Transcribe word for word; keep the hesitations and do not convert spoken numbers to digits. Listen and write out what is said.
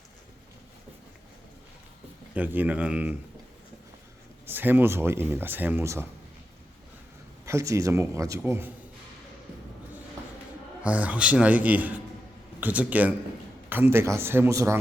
여기는 세무서입니다. 세무서. 팔찌 잊어먹어가지고, 아, 혹시나 여기 그저께 간 데가 세무서랑.